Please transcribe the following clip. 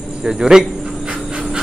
Sia jurig.